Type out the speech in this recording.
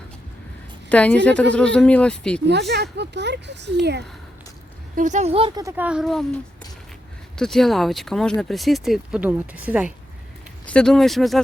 Теніс, я так зрозуміла, фітнес. Може, аквапарк тут є? Ну там горка така огромна. Тут є лавочка, можна присісти і подумати. Сідай. Чи ти думаєш, ми зараз